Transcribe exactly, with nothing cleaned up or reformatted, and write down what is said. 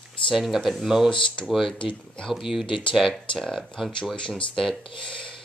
Setting up at most would help you detect uh, punctuations that